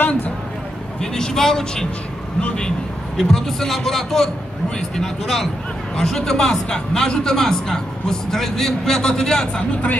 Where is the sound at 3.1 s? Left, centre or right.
Centre.